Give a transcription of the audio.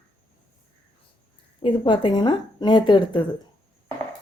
இது பார்த்திங்கன்னா நேற்று எடுத்தது.